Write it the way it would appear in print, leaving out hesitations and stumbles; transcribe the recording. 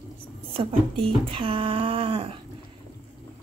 สวัสดีค่ะ